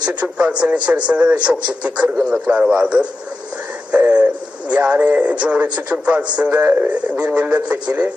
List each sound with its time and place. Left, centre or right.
0.0 s a man's voice: centre